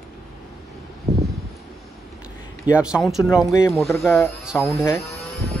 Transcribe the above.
ये आप साउंड सुन रहे होंगे, ये मोटर का साउंड है।